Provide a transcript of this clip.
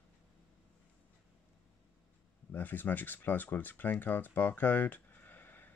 Murphy's Magic Supplies quality playing cards, barcode.